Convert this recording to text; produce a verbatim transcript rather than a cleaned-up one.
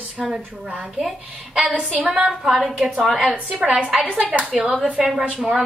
Just kind of drag it, and the same amount of product gets on, and it's super nice. I just like the feel of the fan brush more on.